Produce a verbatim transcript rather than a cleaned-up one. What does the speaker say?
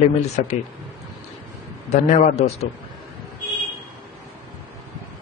मिल सके। धन्यवाद दोस्तों।